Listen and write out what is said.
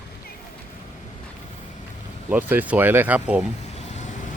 รถสวยๆเลยครับผม